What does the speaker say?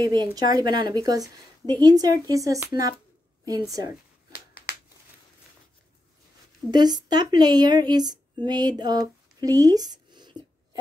Baby and Charlie Banana, because the insert is a snap insert. This top layer is made of fleece.